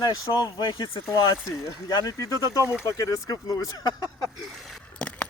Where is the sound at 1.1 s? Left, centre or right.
Left.